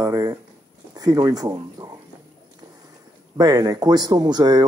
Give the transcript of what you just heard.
Fino in fondo. Bene, questo museo.